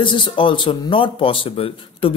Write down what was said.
This is also not possible to be.